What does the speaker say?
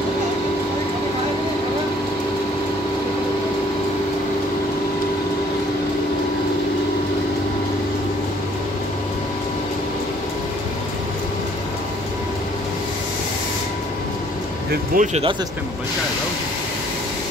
Здесь больше, да, система? Большая, да?